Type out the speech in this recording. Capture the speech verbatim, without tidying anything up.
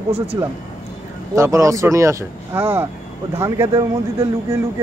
বসেছিলাম। তারপর অস্ত্র নিয়ে আসে। হ্যাঁ, ও ধান খেতের মধ্যে লুকিয়ে লুকিয়ে।